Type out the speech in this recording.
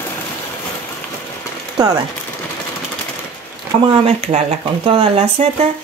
Todas. Vamos a mezclarlas con todas las setas.